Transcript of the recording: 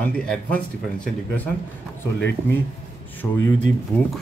The advanced differential equation. So let me show you the book.